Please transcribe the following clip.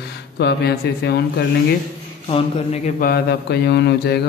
तो आप यहाँ से इसे ऑन कर लेंगे। ऑन करने के बाद आपका ये ऑन हो जाएगा।